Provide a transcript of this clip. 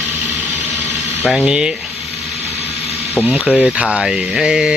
แปลงนี้ ผมเคยถ่าย